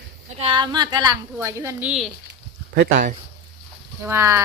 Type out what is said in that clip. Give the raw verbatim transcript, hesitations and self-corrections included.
แล้วก็มาแต่หลังทัวอยู่เฮือนนี่ ไผตาย แต่ว่า